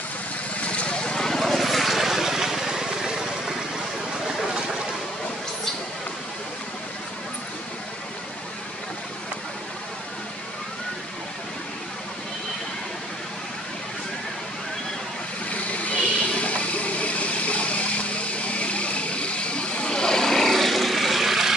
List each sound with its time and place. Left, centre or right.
0.6 s vehicle: left; by 3.5 s centre
15.5 s vehicle: left; by 21.5 s centre